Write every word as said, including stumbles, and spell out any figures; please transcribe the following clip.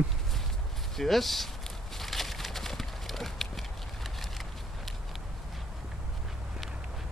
See this?